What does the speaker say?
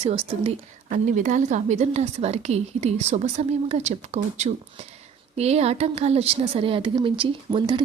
వస్తుంది. అన్ని విధాలుగా మిథున రాశి వారికి ఇది శుభ సమయంగా చెప్పుకోవచ్చు. ఏ ఆటంకాలు వచ్చినా సరే అధిగమించి ముందడుగు.